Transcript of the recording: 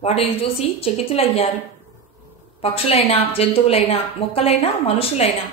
వాటిని చూసి చకితులయ్యారు. పక్షులైనా, జంతువులైనా, మొక్కలైనా, మనుషులైనా.